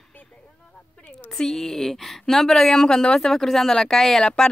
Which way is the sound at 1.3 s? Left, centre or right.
Centre.